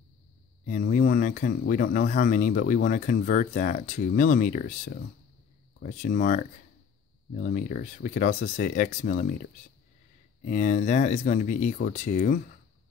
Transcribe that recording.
And we don't know how many, but we want to convert that to millimeters. So question mark millimeters. We could also say X millimeters. And that is going to be equal to